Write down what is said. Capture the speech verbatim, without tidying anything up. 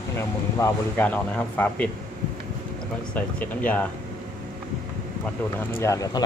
เราหมุนวาล์วบริการออกนะครับฝาปิด แล้วก็ใส่เกล็ดน้ำยา วัดดูนะครับน้ำยาเหลือเท่าไหร่